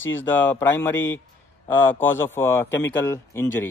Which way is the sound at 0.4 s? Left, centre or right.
Centre.